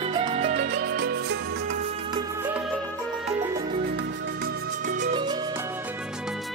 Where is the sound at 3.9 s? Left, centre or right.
Right; by 5.7 s centre.